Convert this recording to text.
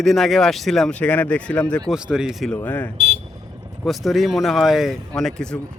দিন আগে আসছিলাম, সেখানে দেখছিলাম যে কস্তুরি ছিল। হ্যাঁ, কস্তুরি মনে হয় অনেক কিছু।